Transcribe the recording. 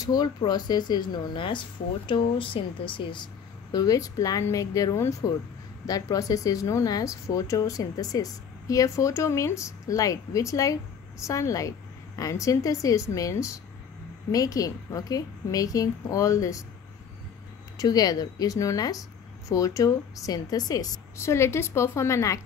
This whole process is known as photosynthesis, through which plant make their own food. That process is known as photosynthesis. Here photo means light. Which light? Sunlight. And synthesis means making. Okay, making all this together is known as photosynthesis. So let us perform an